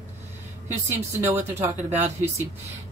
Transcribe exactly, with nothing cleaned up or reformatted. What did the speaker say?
Who seems to know what they're talking about, who seems...